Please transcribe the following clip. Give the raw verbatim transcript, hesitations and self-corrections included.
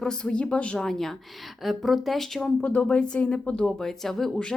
Про свої бажання, е, про те, що вам подобається і не подобається. Ви вже